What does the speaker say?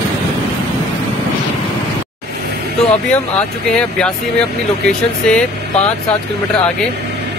तो अभी हम आ चुके हैं ब्यासी में, अपनी लोकेशन से 5-7 किलोमीटर आगे।